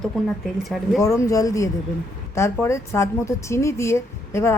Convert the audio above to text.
যতক্ষণ না তেল ছাড়বে গরম জল দিয়ে দেবেন। তারপরে স্বাদ মতো চিনি দিয়ে এবার।